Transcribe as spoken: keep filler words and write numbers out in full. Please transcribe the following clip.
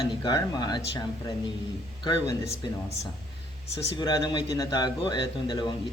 Ni Garma at syempre ni Kerwin Espinosa. So siguradong may tinatago etong dalawang.